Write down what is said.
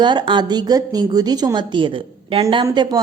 അധിക നികുതി ചുമത്തിയത്. രണ്ടാമത്തെ.